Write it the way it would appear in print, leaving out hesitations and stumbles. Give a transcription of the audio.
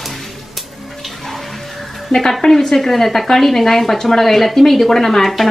இந்த கட் பண்ணி வச்சிருக்கிற இந்த தக்காளி, வெங்காயம், பச்சை மிளகாய் எல்லாத்தையுமே இது கூட நம்ம ஆட் பண்ண